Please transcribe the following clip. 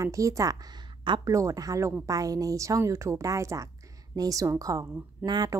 ที่จะ อัปโหลดนะคะลงไปในช่อง YouTube ได้จากในส่วนของหน้าตรง